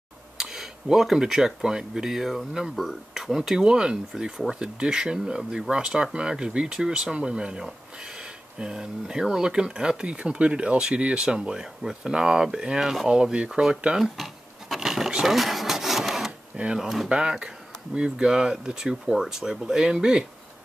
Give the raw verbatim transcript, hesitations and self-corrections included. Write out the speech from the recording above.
Welcome to Checkpoint video number twenty-one for the fourth edition of the Rostock Max V two Assembly Manual. And here we're looking at the completed L C D assembly with the knob and all of the acrylic done, like so. And on the back, we've got the two ports labeled A and B.